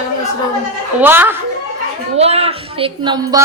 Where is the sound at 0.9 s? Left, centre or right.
Centre.